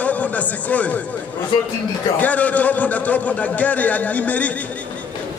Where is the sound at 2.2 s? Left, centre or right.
Left.